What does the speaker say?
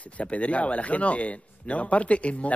Se apedreaba la gente, ¿no? Aparte, en